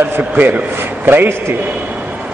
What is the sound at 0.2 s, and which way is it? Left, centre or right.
A man's voice, right.